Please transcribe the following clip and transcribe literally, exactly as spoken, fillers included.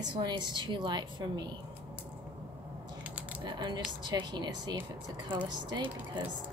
This one is too light for me. But I'm just checking to see if it's a Colorstay because